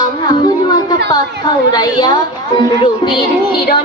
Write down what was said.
আকা পাখা উড়াইয়া রবির কিরণ।